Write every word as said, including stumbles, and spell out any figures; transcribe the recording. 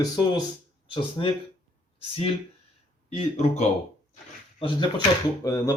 Соус, часник, сіль і рукав. Значить, для початку е,